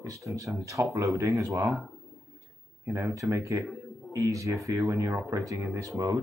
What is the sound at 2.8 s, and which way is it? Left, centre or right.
Speech, right.